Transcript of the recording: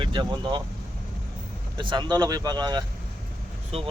வந்தோம். சந்தையில் போய் பார்க்கலாங்க. சூப்பர்.